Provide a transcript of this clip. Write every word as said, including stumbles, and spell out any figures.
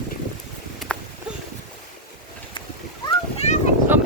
ลม